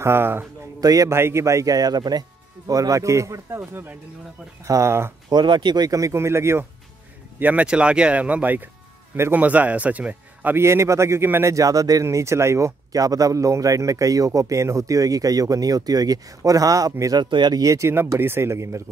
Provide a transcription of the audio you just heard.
हाँ तो ये भाई की बाइक है यार अपने। और बाकी उसमें बेंड नहीं होना पड़ता। हाँ, और बाकी कोई कमी कुमी लगी हो? या मैं चला के आया हूँ ना बाइक, मेरे को मज़ा आया सच में। अब ये नहीं पता क्योंकि मैंने ज़्यादा देर नहीं चलाई वो, क्या पता लॉन्ग राइड में कईयों को पेन होती होगी, कईयों को नहीं होती होगी। और हाँ, अब मिरर तो यार ये चीज़ ना बड़ी सही लगी मेरे को।